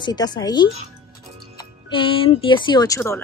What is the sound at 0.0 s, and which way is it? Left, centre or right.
Speech, centre.